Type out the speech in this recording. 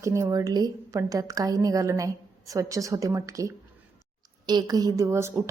निवडली, पण त्यात काही निघालं नाही, स्वच्छच होते मटकी. एकही दिवस.